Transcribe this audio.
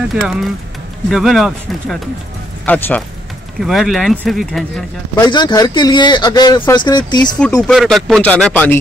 कि हम double option चाहते हैं। अच्छा, कि बाहर लाइन से भी खींचना चाहते हैं। भाईजान, घर के लिए अगर फर्ज करें 30 फुट ऊपर तक पहुंचाना है पानी।